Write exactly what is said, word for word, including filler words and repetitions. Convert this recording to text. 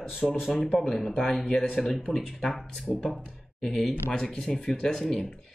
Soluções de problema, tá? E gerenciador de política, tá? Desculpa, errei, mas aqui sem filtro é assim mesmo.